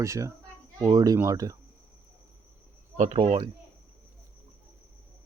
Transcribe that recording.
છે ઓરડી માટે પત્રોવાળી.